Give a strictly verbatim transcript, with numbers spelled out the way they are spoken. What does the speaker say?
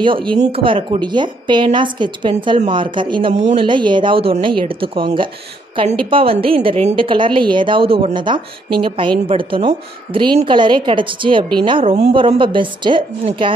Ink வரக்கூடிய பேனா, sketch pencil, marker இந்த மூணில் ஏதாவது ஒன்று எடுத்துக்கோங்க. கண்டிப்பாக வந்து இந்த ரெண்டு கலரில் ஏதாவது ஒன்று தான் நீங்கள் பயன்படுத்தணும். க்ரீன் கலரே கிடச்சிச்சு அப்படின்னா ரொம்ப ரொம்ப பெஸ்ட்டு.